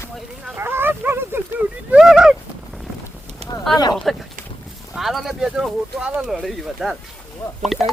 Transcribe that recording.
હાલો. હાલો લે, બે જણ હોટો હાલો, લડી વધારે.